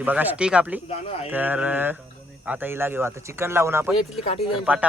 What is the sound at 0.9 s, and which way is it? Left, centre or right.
Speech, centre.